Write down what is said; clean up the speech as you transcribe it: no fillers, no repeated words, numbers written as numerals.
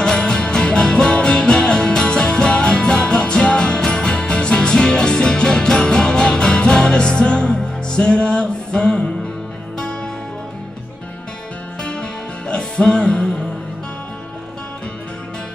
La forme humaine, cette fois elle t'appartient. Si tu laisses quelqu'un prendre en main ton destin, c'est la fin. La fin.